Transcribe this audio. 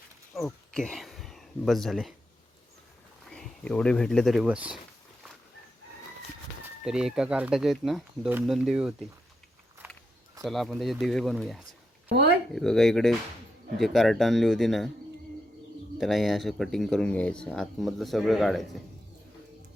Okay, बस झाले. एवढे भेटले तरी बस. तरी एका कार्टाचे आहेत ना दोन दोन दिवे होते. चला, आपण त्याचे दिवे बनवूया. हे बघा, इकडे जे कार्ट आणली होती ना, त्याला हे असं कटिंग करून घ्यायचं, आतमधलं सगळं काढायचं.